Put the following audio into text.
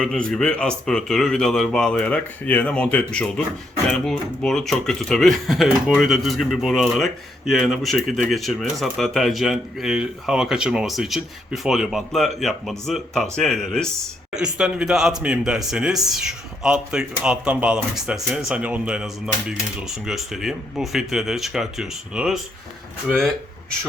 Gördüğünüz gibi aspiratörü vidaları bağlayarak yerine monte etmiş olduk. Yani bu boru çok kötü tabii. Boruyu da düzgün bir boru alarak yerine bu şekilde geçirmeniz, hatta tercihen hava kaçırmaması için bir folyo bantla yapmanızı tavsiye ederiz. Üstten vida atmayayım derseniz, şu alttan bağlamak isterseniz hani onu da en azından bilginiz olsun göstereyim. Bu filtreleri çıkartıyorsunuz ve şu